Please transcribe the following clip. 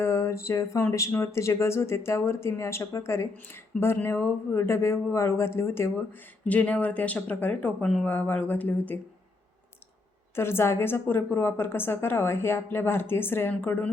जे फाउंडेशनवरती जे गज होते त्यावरती मी अशा प्रकारे भरणे व डबे वाळू घातले होते व जिन्यावरती अशा प्रकारे टोपण वाळू घातले होते. तर जागेचा पुरेपूर वापर कसा करावा हे आपल्या भारतीय स्त्रियांकडून.